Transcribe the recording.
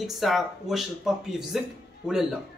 ديك الساعة واش ال papier فزك ولا لا.